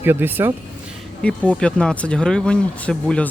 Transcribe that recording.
50 і по 15 гривень цибуля.